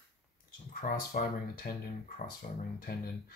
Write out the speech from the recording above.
So I'm cross-fibering the tendon, cross-fibering the tendon.